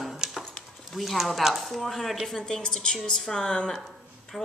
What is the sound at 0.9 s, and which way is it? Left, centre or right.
A woman's voice, centre.